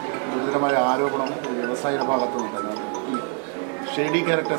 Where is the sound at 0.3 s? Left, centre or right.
Right.